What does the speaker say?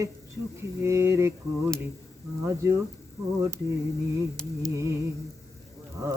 সুখের কলি আজও ফোটেনি।